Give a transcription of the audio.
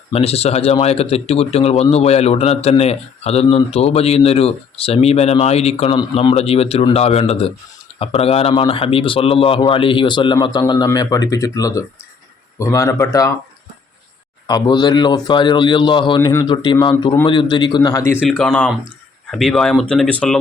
മനുഷ്യ സഹജമായൊക്കെ തെറ്റുകുറ്റങ്ങൾ വന്നുപോയാൽ ഉടനെ തന്നെ അതൊന്നും തൗബ ചെയ്യുന്നൊരു സമീപനമായിരിക്കണം നമ്മുടെ ജീവിതത്തിലുണ്ടാവേണ്ടത്. അപ്രകാരമാണ് ഹബീബ് സല്ലല്ലാഹു അലൈഹി വസല്ലമ തങ്ങൾ നമ്മെ പഠിപ്പിച്ചിട്ടുള്ളത്. ബഹുമാനപ്പെട്ട അബൂദറുൽ ഗിഫാരി റളിയല്ലാഹു അൻഹു തൊട്ട് ഇമാം തുർമുദി ഉദ്ധരിക്കുന്ന ഹദീസിൽ കാണാം, ഹബീബായ മുത്തുനബി.